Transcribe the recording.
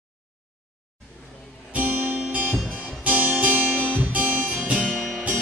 (no speech)